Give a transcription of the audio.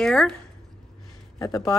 There at the bottom.